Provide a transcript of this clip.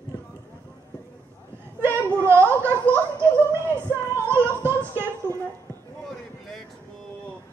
Δεν μπορώ, καρφώθηκε εδώ μέσα. Όλο αυτόν σκέφτομαι. Μωρή μπλέξ μου.